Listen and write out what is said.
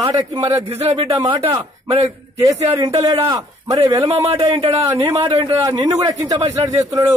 మాట, మరి గిరిజన బిడ్డ మాట మరి కేసీఆర్ వింటలేడా? మరి వెలమ మాట వింటాడా? నీ మాట వింటాడా? నిన్ను కూడా కించపరిచినట్టు చేస్తున్నాడు.